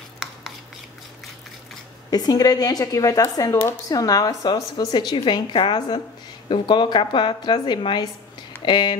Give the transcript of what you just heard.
Esse ingrediente aqui vai estar sendo opcional, é só se você tiver em casa. Eu vou colocar para trazer mais